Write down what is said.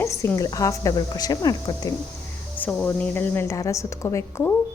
Single half double crochet ಮಾಡ್ಕೊತೀನಿ. So needle ಮೇಲೆ ದಾರ ಸುತ್ಕೋಬೇಕು.